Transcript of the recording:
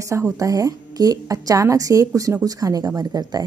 ऐसा होता है कि अचानक से कुछ ना कुछ खाने का मन करता है।